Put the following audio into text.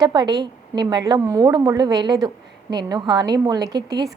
ఇష్టపడి నీ మెడలో మూడు ముళ్ళు వేయలేదు, నిన్ను హనీమూన్లకి.